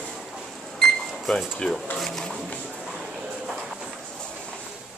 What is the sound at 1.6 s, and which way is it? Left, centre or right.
Speech, centre.